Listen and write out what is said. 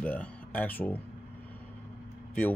The actual fuel.